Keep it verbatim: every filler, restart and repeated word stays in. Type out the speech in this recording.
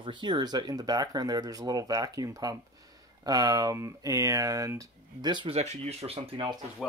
Over here is that in the background there, there's a little vacuum pump, um, and this was actually used for something else as well.